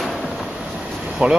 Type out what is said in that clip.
好了。